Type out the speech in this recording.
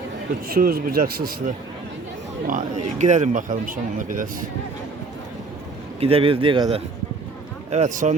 Uçsuz bucaksız sıra. Ama gidelim bakalım sonuna biraz. Gidebildiği kadar. Evet, son.